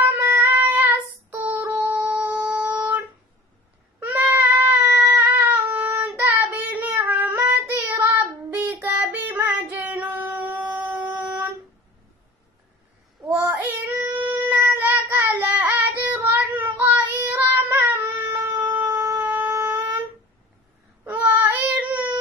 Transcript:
ما يسطرون. ما أنت بنعمة ربك بمجنون. وإن لك لأجرا غير ممنون. وإنك.